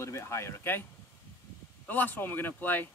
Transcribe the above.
Little bit higher, okay? The last one we're going to play